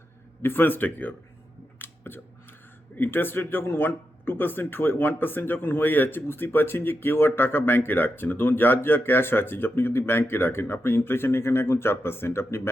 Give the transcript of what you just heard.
ডিফারেন্সটা কী হবে? আচ্ছা, ইন্টারেস্ট রেট যখন 1-2% হয়ে 1% যখন হয়ে যাচ্ছে, বুঝতেই পারছেন যে কেউ আর টাকা ব্যাংকে রাখছে না। ধরুন যার যা ক্যাশ আছে, যে আপনি যদি ব্যাংকে রাখেন, আপনার ইনফ্লেশন এখানে এখন 4%, আপনি।